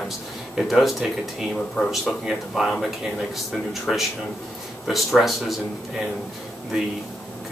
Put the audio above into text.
It does take a team approach, looking at the biomechanics, the nutrition, the stresses, and the